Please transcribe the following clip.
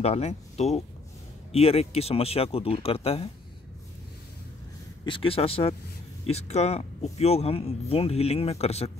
डालें तो ईयर एक की समस्या को दूर करता है। इसके साथ साथ इसका उपयोग हम वुंड हीलिंग में कर सकते।